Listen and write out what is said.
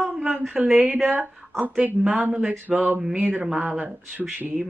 Lang, lang geleden at ik maandelijks wel meerdere malen sushi.